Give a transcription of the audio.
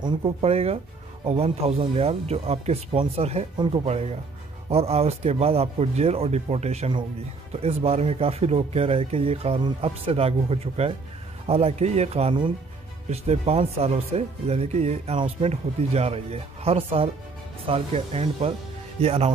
उनको पड़ेगा और 1000 रियाल जो आपके स्पॉन्सर है उनको पड़ेगा और उसके बाद आपको जेल और डिपोर्टेशन होगी। तो इस बारे में काफ़ी लोग कह रहे हैं कि ये कानून अब से लागू हो चुका है। हालांकि ये कानून पिछले 5 सालों से यानी कि ये अनाउंसमेंट होती जा रही है, हर साल साल के एंड पर ये अनाउंस।